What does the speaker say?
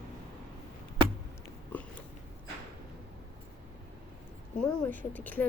Umarım aşağıdakiler.